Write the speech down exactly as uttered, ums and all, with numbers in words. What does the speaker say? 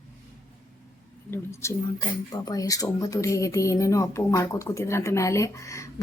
ನೋಡಿ, ಚಿನ್ನ ಟೈಮ್ ಪಾಪ ಎಷ್ಟು, ಒಂಬತ್ತುವರೆ ಆಗೈತಿ. ಏನೇನೋ ಅಪ್ಪು ಮಾಡ್ಕೋತ ಕೂತಿದ್ರಂತ ಮೇಲೆ.